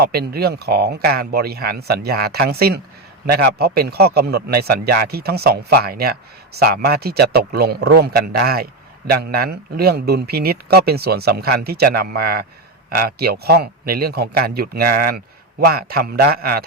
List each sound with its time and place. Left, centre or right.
0.0 s a man's voice: right